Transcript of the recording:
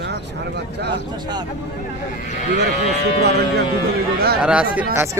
আর আজকে আজকে।